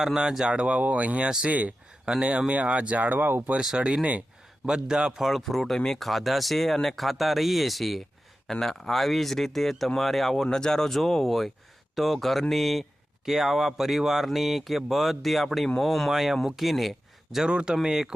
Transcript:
ના ઝાડવાઓ અહીંયા છે અને અમે આ ઝાડવા ઉપર ચડીને બધા ફળ ફ્રૂટ અમે ખાધા છે અને ખાતા રહીએ છીએ. અને આવી જ રીતે તમારે આવો નજારો જોવો હોય તો ઘરની કે આવા પરિવારની કે બધી આપણી મોહ માયા મૂકીને જરૂર તમે એક.